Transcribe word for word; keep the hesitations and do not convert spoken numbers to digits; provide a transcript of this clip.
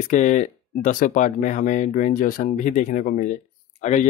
इसके दसवें पार्ट में हमें ड्वेन जॉनसन भी देखने को मिले। अगर ये।